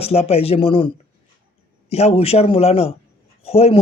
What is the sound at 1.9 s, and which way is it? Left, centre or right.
A man's voice, left.